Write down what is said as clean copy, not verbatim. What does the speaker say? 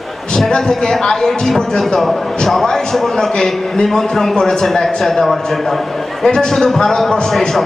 সেটা থেকে আইআইটি পর্যন্ত সবাই সুবর্ণকে নিমন্ত্রণ করেছে লেকচার দেওয়ার জন্য। এটা শুধু ভারতবর্ষে।